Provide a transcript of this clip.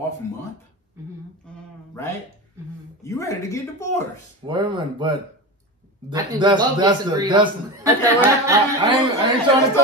Off month, right? You ready to get divorced? Wait a minute, but I think we both disagree. I ain't trying to.